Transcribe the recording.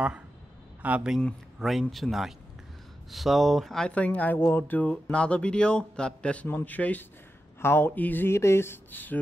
Having rain tonight. So I think I will do another video that demonstrates how easy it is to